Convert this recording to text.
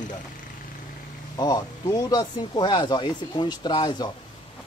Ó, tudo a R$ 5, ó. Esse com strass, ó.